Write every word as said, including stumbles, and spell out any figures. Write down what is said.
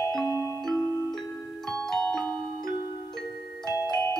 (no speech)